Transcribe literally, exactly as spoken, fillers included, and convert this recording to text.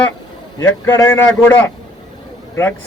ఎక్కడైనా కూడా డ్రగ్స్.